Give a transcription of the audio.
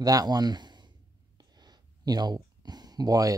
That one, you know, why